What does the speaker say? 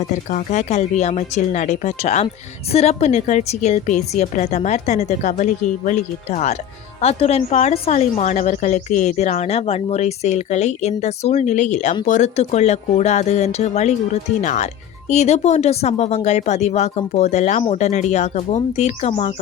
அதற்காக கல்வி அமைச்சில் நடைபெற்ற சிறப்பு நிகழ்ச்சியில் பேசிய பிரதமர் தனது கவலையை வெளியிட்டார். அத்துடன் பாடசாலை மாணவர்களுக்கு எதிரான வன்முறை செயல்களை எந்த சூழ்நிலையிலும் பொறுத்து கொள்ளக்கூடாது என்று வலியுறுத்தினார். இதுபோன்ற சம்பவங்கள் பதிவாகும் போதெல்லாம் உடனடியாகவும் தீர்க்கமாகவும்.